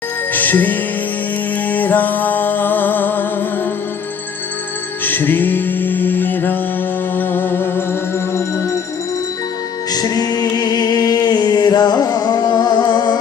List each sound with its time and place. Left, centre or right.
0.3 s music: left
5.0 s music: left
9.9 s music: left